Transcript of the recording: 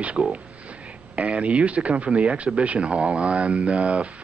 School. And he used to come from the exhibition hall on